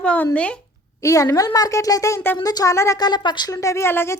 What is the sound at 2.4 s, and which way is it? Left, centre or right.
Speech, left.